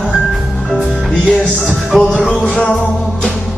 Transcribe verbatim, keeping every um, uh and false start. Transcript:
Jest podróżą.